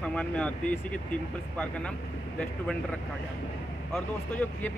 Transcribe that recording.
सामान में आती है। इसी के थीम पर इस पार्क का नाम वेस्ट वंडर रखा गया था। और दोस्तों जो ये।